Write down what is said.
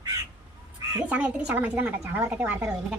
ఇది చాలా హెల్త్కి చాలా మంచిదన్నమాట. చాలా వరకు అయితే వాడతారు, ఎందుకంటే.